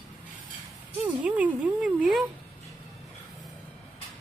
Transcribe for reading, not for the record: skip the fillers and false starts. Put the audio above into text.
Meow, meow, meow, meow, meow.